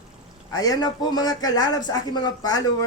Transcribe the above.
Ayan na po mga kalalab sa aking mga followers.